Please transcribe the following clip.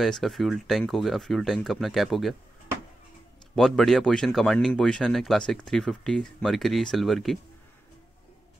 इसका fuel tank हो गया, फ्यूल टैंक अपना कैप हो गया। बहुत बढ़िया position, commanding position है classic 350 mercury silver की।